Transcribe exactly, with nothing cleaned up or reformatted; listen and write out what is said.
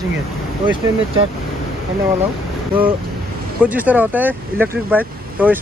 है, तो इसमें मैं चार्ज करने वाला हूँ। तो कुछ इस तरह होता है इलेक्ट्रिक बाइक। तो इस।